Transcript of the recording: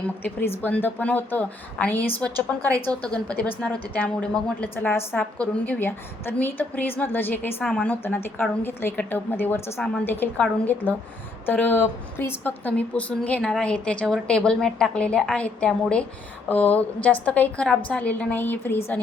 मग ते फ्रीज बंद पण होतं आणि स्वच्छ पण करायचं होतं, गणपती बसणार होते त्यामुळे. मग म्हटलं चला आज साफ करून घेऊया. तर मी इथं फ्रीजमधलं जे काही सामान होतं ना ते काढून घेतलं एका टबमध्ये, वरचं सामान देखील काढून घेतलं. तर फ्रीज फक्त मी पुसून घेणार आहे. त्याच्यावर टेबल मॅट टाकलेले आहेत, त्यामुळे जास्त काही खराब झालेलं नाही आहे फ्रीज. आणि.